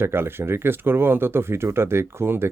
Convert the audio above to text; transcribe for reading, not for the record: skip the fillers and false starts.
Collection. Request করবো অন্তত ভিডিওটা দেখুন।